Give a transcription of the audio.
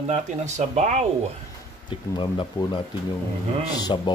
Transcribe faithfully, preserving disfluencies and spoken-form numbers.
Natin ang sabaw. Tikman na po natin yung sabaw.